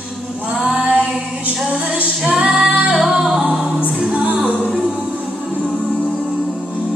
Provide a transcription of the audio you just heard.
Why should the shadows come?